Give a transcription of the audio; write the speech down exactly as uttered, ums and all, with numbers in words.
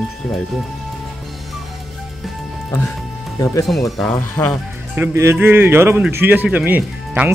주지 말고. 아, 내가 뺏어 먹었다. 아, 그럼 얘들 여러분들 주의하실 점이 양.